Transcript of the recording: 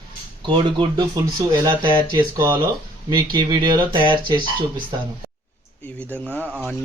కోడిగుడ్డు పులుసు ఎలా తయారు చేసుకోవాలో మీకు ఈ వీడియోలో తయారు చేసి చూపిస్తాను. ఈ విధంగా.